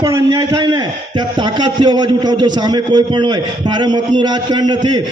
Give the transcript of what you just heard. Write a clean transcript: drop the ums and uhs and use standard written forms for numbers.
પણ અન્યાય થાય ને ત્યાં તાકાતથી અવાજ ઉઠાવજો, સામે કોઈ પણ હોય. મારે મતનું રાજકારણ નથી.